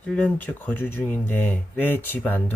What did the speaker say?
7년째 거주 중인데 왜 집 안